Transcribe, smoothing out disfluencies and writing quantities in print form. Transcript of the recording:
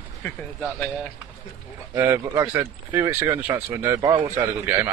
Exactly, yeah. But like I said, a few weeks ago in the transfer window, Bywater had a good game.